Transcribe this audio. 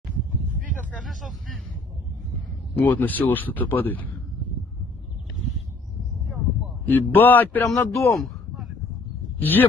Витя, скажи, что спит. Вот на село что-то падает. Ебать, прям на дом.